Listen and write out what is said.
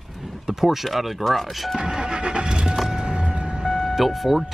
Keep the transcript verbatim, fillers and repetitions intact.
The Porsche out of the garage. Built Ford.